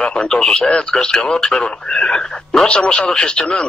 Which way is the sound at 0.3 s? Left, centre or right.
Left.